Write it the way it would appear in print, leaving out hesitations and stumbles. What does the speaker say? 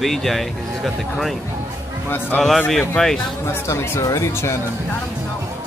BJ because he's got the cream all over your face. My stomach's already churning.